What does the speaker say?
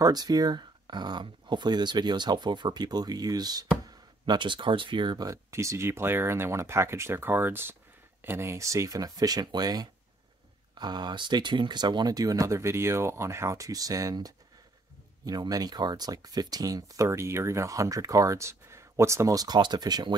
Cardsphere. Hopefully this video is helpful for people who use not just Cardsphere, but TCGplayer, and they want to package their cards in a safe and efficient way. Stay tuned because I want to do another video on how to send, you know, many cards, like 15, 30, or even 100 cards. What's the most cost-efficient way?